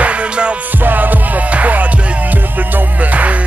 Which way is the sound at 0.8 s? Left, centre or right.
Right.